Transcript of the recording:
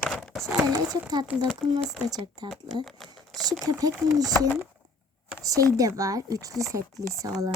Şöyle çok tatlı, dokunması da çok tatlı. Şu köpek minişin şey de var. Üçlü setlisi olan.